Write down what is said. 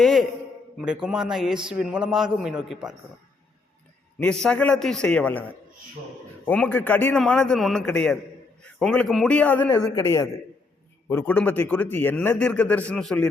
உம்முடைய குமாரனா இயேசுவின் மூலமாக உம்மை நோக்கி பார்க்கிறோம். நீ சகலத்தையும் செய்ய வல்லவர். உமக்கு கடினமானதுன்னு ஒன்றும் கிடையாது. உங்களுக்கு முடியாதுன்னு எதுவும் கிடையாது. ஒரு குடும்பத்தை குறித்து என்ன தீர்க்க தரிசனம் சொல்லி.